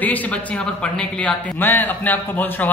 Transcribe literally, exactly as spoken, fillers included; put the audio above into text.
देश से बच्चे यहाँ पर पढ़ने के लिए आते हैं। मैं अपने आप को बहुत।